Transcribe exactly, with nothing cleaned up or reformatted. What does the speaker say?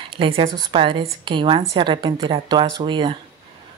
Le dice a sus padres que Iván se arrepentirá toda su vida.